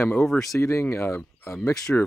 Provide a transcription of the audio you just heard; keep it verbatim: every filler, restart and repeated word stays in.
I'm overseeding a, a mixture of